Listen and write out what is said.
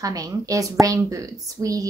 Coming is rain boots. We